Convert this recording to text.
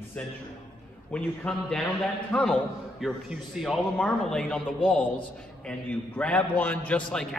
Century. When you come down that tunnel, you see all the marmalade on the walls, and you grab one just like